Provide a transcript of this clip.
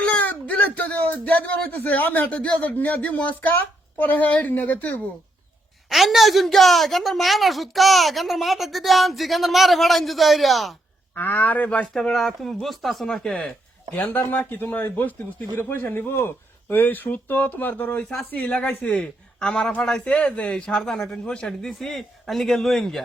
দিলে তো দিয়া দিবার হইতেছে, আমি হাতে 2000 নিয়ে দিমু আজকা, পরে হ্যাঁ হেডি নিয়ে যেতে হইব। আন্না শুন কা গেন্দার মা না সুদ কা গেন্দার মাটা দিয়ে আনছি, গেন্দার মারে ফাড়াইছে যাইরা। আরে বাইশটা বেড়া, তুমি বুঝতাছো না কে? গেন্দার মা কি তোমার ওই বস্তি বস্তি করে পয়সা নিব? ওই সুদ তো তোমার ধরো ওই চাষি লাগাইছে, আমারা ফাড়াইছে যে সারদানা পয়সা দিছি, আনিকে লইন গিয়া।